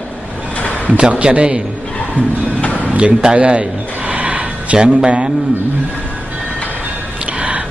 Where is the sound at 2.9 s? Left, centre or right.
Right.